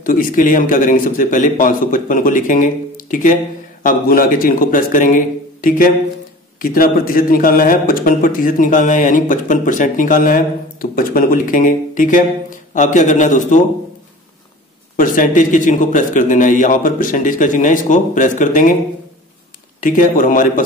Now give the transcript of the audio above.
तो इसके लिए हम क्या करेंगे, सबसे पहले 555 को लिखेंगे, ठीक है। अब गुना के चिन्ह को प्रेस करेंगे, ठीक है। कितना प्रतिशत निकालना है, 55% निकालना है, यानी 55% निकालना है, तो 55 को लिखेंगे, ठीक है। अब क्या करना है दोस्तों, परसेंटेज के चिन्ह को प्रेस कर देना है। यहाँ पर परसेंटेज का चिन्ह है, इसको प्रेस कर देंगे, ठीक है। और हमारे पास